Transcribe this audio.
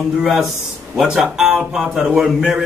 Honduras, watch out all part of the world. Merry.